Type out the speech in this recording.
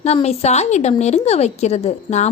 நம்மை சாயிடம் நெருங்க வைக்கிறது. நாம்.